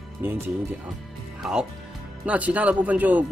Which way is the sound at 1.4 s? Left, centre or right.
Centre.